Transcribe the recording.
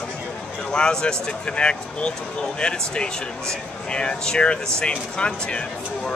It allows us to connect multiple edit stations and share the same content for